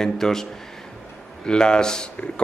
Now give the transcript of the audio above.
Las